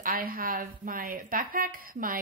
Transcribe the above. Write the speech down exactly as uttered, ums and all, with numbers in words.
I have my backpack, my